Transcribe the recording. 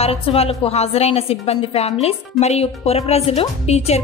వారోత్సవాలకు హాజరైన సిబ్బంది, ఫ్యామిలీస్ మరియు పుర ప్రజలు టీచర్.